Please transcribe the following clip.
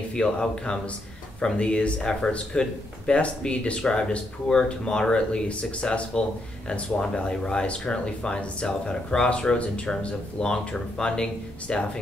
Feel outcomes from these efforts could best be described as poor to moderately successful, and Swan Valley Rise currently finds itself at a crossroads in terms of long-term funding, staffing,